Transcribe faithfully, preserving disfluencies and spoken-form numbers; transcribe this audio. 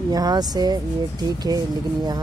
यहाँ से ये ठीक है, लेकिन यहाँ।